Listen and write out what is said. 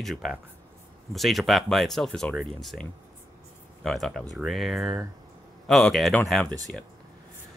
Pack. Boseiju pack by itself is already insane. Oh, I thought that was rare. Oh, okay, I don't have this yet.